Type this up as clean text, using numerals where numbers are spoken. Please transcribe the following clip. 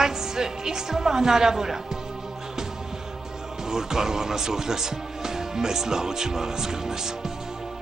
Բայց ինձ թվում է հնարավոր է։ Որ կարողանաս օգնես, մեծ լավություն արած կլինես։